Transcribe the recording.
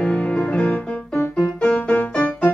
(no speech)